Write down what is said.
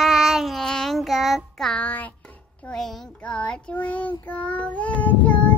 In the sky, twinkle, twinkle, little.